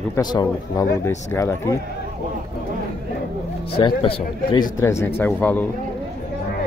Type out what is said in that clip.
Viu, pessoal, o valor desse gado aqui? Certo, pessoal? 3.300 aí o valor.